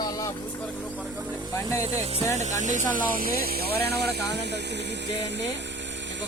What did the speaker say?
బండి అయితే excellent condition లో ఉంది. ఎవరైనా కూడా కావాలంటే వచ్చి విజిట్ చేయండి. మీకు.